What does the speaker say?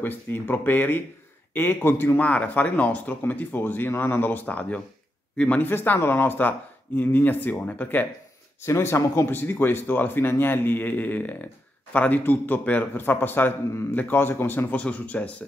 Questi improperi e continuare a fare il nostro come tifosi non andando allo stadio, quindi manifestando la nostra indignazione, perché se noi siamo complici di questo, alla fine Agnelli farà di tutto per far passare le cose come se non fossero successe.